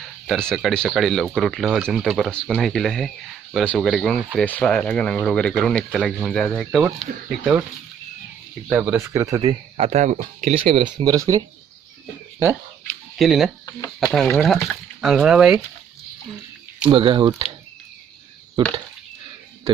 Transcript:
तर सकाळी सकाळी लवकर उठलं, अजून तर बरंच पण नाही केलं आहे. बरस वगैरे करून फ्रेश व्हायला लागेल, आंघोळ वगैरे करून एक त्याला घेऊन जायचं. एकटा उठ, एकटा उठ. एकटा ब्रश करत होती. आता केलीस काय ब्रश? ब्रश केली? हां, केली ना? आता आंघोळा, आंघोळा बाई. बघा, उठ उठ. तर.